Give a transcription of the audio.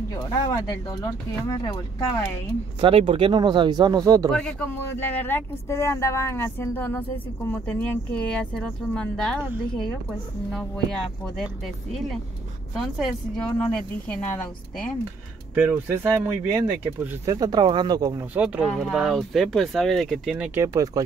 Lloraba del dolor que yo me revolcaba ahí. Sara, ¿y por qué no nos avisó a nosotros? Porque como la verdad que ustedes andaban haciendo, no sé si como tenían que hacer otros mandados, dije yo, pues no voy a poder decirle. Entonces yo no les dije nada a usted. Pero usted sabe muy bien de que pues usted está trabajando con nosotros, ¿verdad? Usted pues sabe de que tiene que pues cualquier